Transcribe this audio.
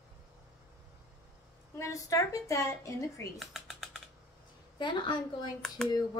I'm going to start with that in the crease. Then I'm going to